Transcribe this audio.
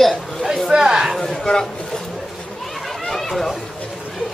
ナイス。ここから。